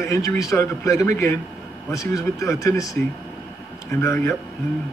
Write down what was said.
Injury started to plague him again once he was with Tennessee. And yep.